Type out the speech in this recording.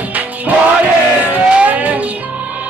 Party!